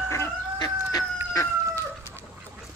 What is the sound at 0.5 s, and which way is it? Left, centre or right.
Chicken, left.